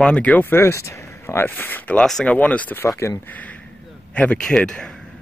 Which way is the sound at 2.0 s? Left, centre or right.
Centre.